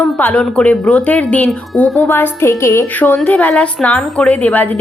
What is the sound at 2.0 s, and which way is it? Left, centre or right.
Speech, left.